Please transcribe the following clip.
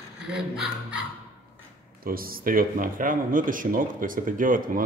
То есть встает на охрану. Но это щенок, то есть это делает у нас.